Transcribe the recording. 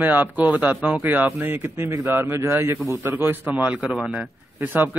मैं आपको बताता हूँ कि आपने ये कितनी मिकदार में जो है ये कबूतर को इस्तेमाल करवाना है। इस सब।